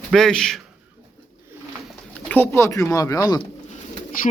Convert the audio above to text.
5. Toplu atıyorum abi, alın.